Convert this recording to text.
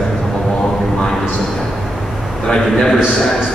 Come along remind us of that. That I can never satisfy.